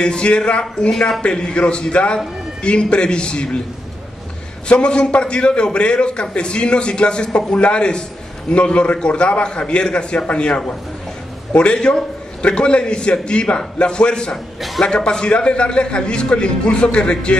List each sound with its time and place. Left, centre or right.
0.0 s a man's voice: centre
4.6 s a man's voice: centre
14.3 s a man's voice: centre
14.8 s a man's voice: centre